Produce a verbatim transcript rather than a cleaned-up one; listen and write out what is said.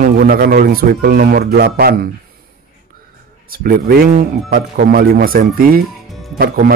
Menggunakan rolling swivel nomor delapan, split ring empat koma lima sentimeter, empat koma.